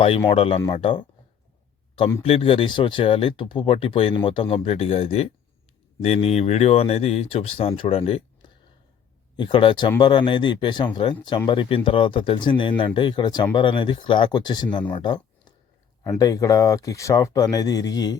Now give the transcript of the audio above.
5 model అనమాట. కంప్లీట్గా restore చేయాలి, తుప్పు పట్టిపోయింది మొత్తం కంప్లీట్గా ఇది. దీని వీడియో అనేది చూపిస్తాను చూడండి. ఇక్కడ చంబర్ అనేది ఇప్పేసాం ఫ్రెండ్స్. చంబర్ ఇప్పిన తర్వాత తెలిసింది ఏంటంటే ఇక్కడ చంబర్ అనేది క్రాక్ వచ్చేసింది అనమాట. అంటే ఇక్కడ కిక్ షాఫ్ట్ అనేది ఇరిగి.